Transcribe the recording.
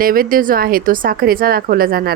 नैवेद्य जो आहे तो साखरेचा दाखवला जाणार.